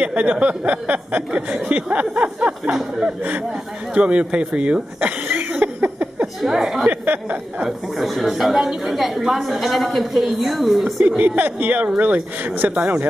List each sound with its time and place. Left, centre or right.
0.0 s speech: right
2.4 s speech: centre
5.0 s a sound: right
6.4 s a woman's voice: centre
6.9 s a sound: right
7.6 s a woman's voice: centre
11.0 s speech: right